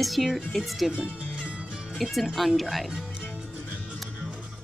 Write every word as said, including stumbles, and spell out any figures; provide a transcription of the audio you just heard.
This year, it's different. It's an undrive.